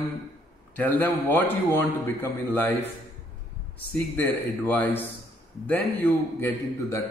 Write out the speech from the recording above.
Tell them what you want to become in life, seek their advice, then you get into that.